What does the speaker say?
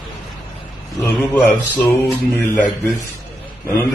So people have sold me like this.